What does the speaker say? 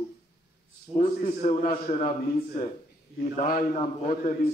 Spusti se u naše ravnice i daj nam po tebi.